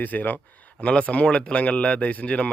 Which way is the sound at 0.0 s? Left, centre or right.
Left.